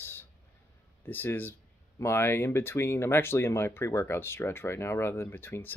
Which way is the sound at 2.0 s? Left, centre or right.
Left.